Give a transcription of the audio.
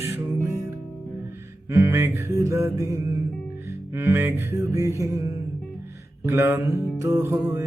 মরশুমের মেঘলা দিন মেঘবিহীন ক্লান্ত হয়ে।